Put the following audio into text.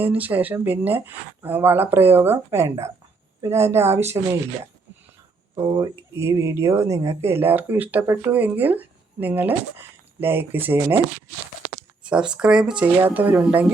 ശേഷം പിന്നെ വളപ്രയോഗം വേണ്ട, പിന്നെ അതിന്റെ ആവശ്യമേ ഇല്ല. അപ്പോൾ ഈ വീഡിയോ നിങ്ങൾക്ക് എല്ലാവർക്കും ഇഷ്ടപ്പെട്ടു എങ്കിൽ നിങ്ങൾ ലൈക്ക് ചെയ്യണേ. സബ്സ്ക്രൈബ് ചെയ്യാത്തവരുണ്ടെങ്കിൽ.